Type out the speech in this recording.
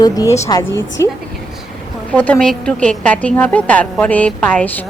দিয়ে সাজিয়েছি। প্রথমে একটু কেক কাটিং হবে, তারপরে পায়েস।